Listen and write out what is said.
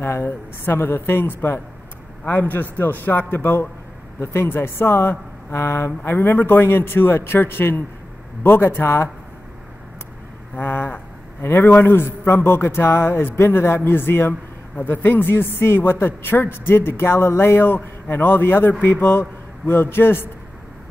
Some of the things, but I'm just still shocked about the things I saw. I remember going into a church in Bogota, and everyone who's from Bogota has been to that museum. The things you see, what the church did to Galileo and all the other people, will just